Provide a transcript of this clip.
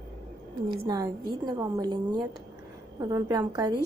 Не знаю, видно вам или нет. Вот он прям коричневый.